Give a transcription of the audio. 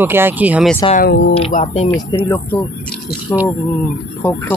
तो क्या है कि हमेशा वो आते हैं मिस्त्री लोग तो इसको ठोक ठोक।